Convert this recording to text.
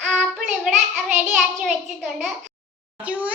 Apple ഇവിടെ റെഡിയാക്കി വെച്ചിട്ടുണ്ട്. ജ്യൂസ്.